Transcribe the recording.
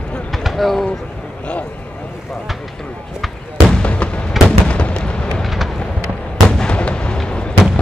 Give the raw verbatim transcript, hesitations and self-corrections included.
Oh.